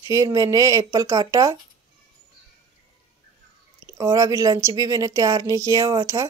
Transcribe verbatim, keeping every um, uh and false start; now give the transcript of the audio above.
फिर मैंने एप्पल काटा और अभी लंच भी मैंने तैयार नहीं किया हुआ था।